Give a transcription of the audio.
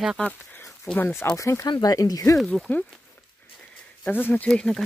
Herragt, wo man es aufhängen kann, weil in die Höhe suchen, das ist natürlich eine ganz